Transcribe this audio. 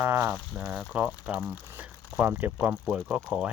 าภนะเคราะห์กรรม ความเจ็บความป่วยก็ขอ